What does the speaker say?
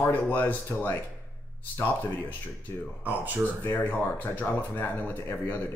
Hard it was to like stop the video streak too. Oh, I'm sure. It's very hard because I went from that and then went to every other day.